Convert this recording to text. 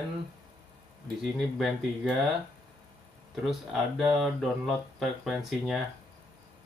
Di sini band 3, terus ada download frekuensinya.